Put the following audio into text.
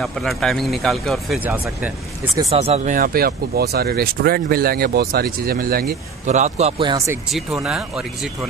अपना टाइमिंग निकाल के और फिर जा सकते हैं। इसके साथ साथ में यहाँ पे आपको बहुत सारे रेस्टोरेंट मिल जाएंगे, बहुत सारी चीज़ें मिल जाएंगी। तो रात को आपको यहाँ से एग्जिट होना है और एग्जिट होना।